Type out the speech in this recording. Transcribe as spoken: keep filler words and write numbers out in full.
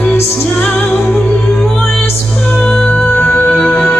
Down my spine.